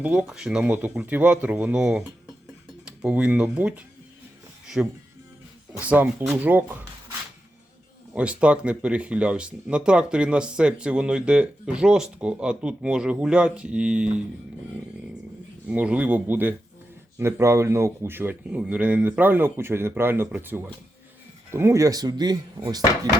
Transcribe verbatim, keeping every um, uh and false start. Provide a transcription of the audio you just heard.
Блок чи на мотокультиватор, воно повинно бути, щоб сам плужок ось так не перехилявся. На тракторі на сцепці воно йде жорстко, а тут може гуляти і, можливо, буде неправильно окучувати. Ну, не неправильно окучувати, неправильно працювати. Тому я сюди ось такий.